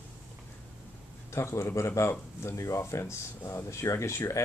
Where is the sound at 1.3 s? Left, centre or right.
Left.